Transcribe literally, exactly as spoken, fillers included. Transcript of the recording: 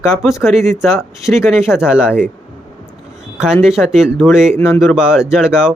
कापूस खरेदीचा श्रीगणेशा झाला आहे. खानदेशातील धुळे, नंदुरबार, जळगाव.